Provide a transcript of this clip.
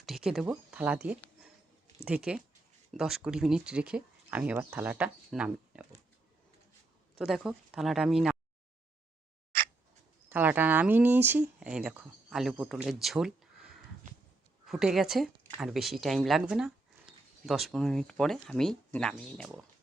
ঢেকে দেবো থালা দিয়ে। ঢেকে 10-20 মিনিট রেখে আমি এবার থালাটা নামিয়ে নেব। তো দেখো, থালাটা নামিয়ে নিয়েছি। এই দেখো, আলু পটলের ঝোল ফুটে গেছে, আর বেশি টাইম লাগবে না, 10-15 মিনিট পরে আমি নামিয়ে নেব।